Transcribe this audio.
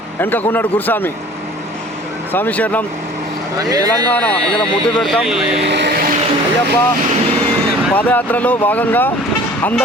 వెనకకున్నాడు గురుస్వామి. స్వామి శరణం. తెలంగాణ ఇలా ముద్దు పెడతాం. అయ్యప్ప పాదయాత్రలో భాగంగా అందరూ.